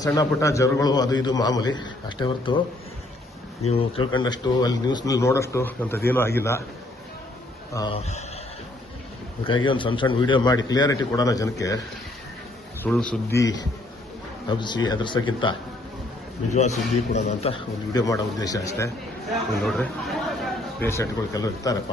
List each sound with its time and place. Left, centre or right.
0.0 s a man's voice: centre
3.7 s a man's voice: left
7.7 s speech: centre
9.4 s a man's voice: centre
12.8 s a man's voice: centre
16.5 s speech: left
17.9 s a man's voice: centre
19.6 s speech: centre